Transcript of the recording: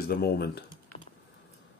The moment.